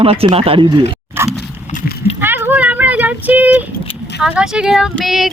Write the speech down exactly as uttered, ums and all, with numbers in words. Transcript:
বানাচ্ছে না তাড়িয়ে দিয়ে। এখন আমরা যাচ্ছি, আকাশে গেলাম মেঘ।